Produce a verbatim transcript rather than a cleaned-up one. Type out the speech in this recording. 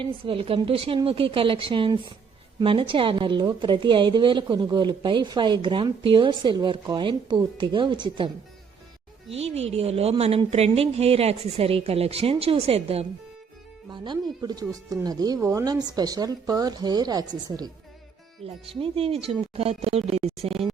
Friends, welcome to Shanmukhi Collections. మన ఛానల్లో ప్రతి ఐదు వేల కొనుగోలుపై five gram pure silver coin పూర్తిగా ఉచితం. ఈ వీడియోలో మనం trending hair accessory collection చూసేద్దాం. మనం ఇప్పుడు చూస్తున్నది Onam special pearl hair accessory. Lakshmidevi జుమ్కాతో design.